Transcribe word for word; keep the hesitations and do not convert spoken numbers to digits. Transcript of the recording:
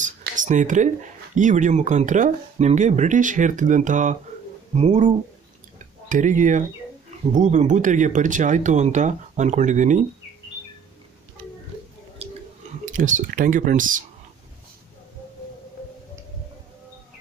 ಸ್ನೇಹಿತರೆ, ಈ ವಿಡಿಯೋ ಮುಖಾಂತರ ನಿಮಗೆ ಬ್ರಿಟಿಷ್ ಹೇರ್ತಿದ್ದಂತಹ ಮೂರು ತೆರಿಗೆಯ ಭೂ ಭೂ ತೆರಿಗೆಯ ಪರಿಚಯ ಆಯಿತು ಅಂತ ಅಂದ್ಕೊಂಡಿದ್ದೀನಿ. Yes, thank you friends.